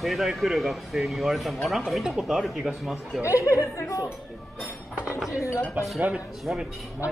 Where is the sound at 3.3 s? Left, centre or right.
Left.